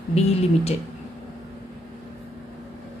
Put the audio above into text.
Delimited.